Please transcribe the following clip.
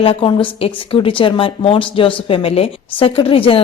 Congress executive chairman Mons Joseph MLA, secretary general.